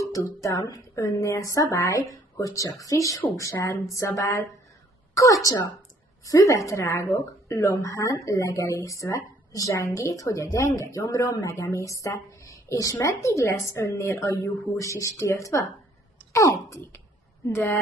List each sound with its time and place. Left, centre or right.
0.4 s a woman's voice: left
17.5 s speech: left